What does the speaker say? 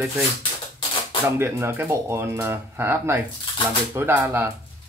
DC. Dòng điện cái bộ hạ áp này làm việc tối đa là